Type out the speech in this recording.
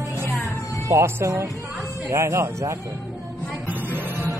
Boston one? Yeah, I know, exactly.